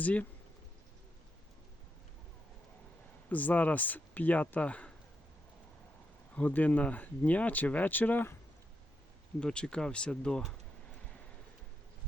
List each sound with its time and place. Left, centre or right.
0.0 s speech: centre
3.2 s speech: left
6.3 s speech: centre
9.4 s speech: centre